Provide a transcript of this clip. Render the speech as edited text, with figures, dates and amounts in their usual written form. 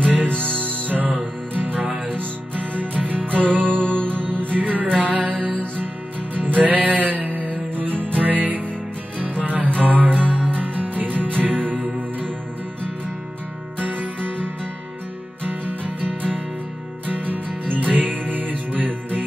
This sunrise, if you close your eyes, that will break my heart in two. The lady's with me.